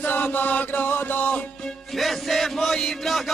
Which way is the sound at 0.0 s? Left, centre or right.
Left.